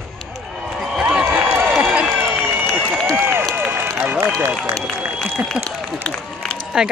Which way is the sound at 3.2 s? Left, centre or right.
Right.